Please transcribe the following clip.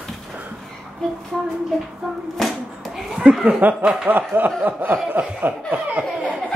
Look on, look on.